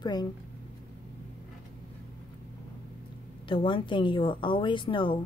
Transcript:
Spring. The one thing you will always know.